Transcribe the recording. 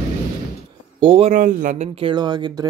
Over all ನನ್ನನ್ನು ಕೇಳೋ ಹಾಗಿದ್ರೆ.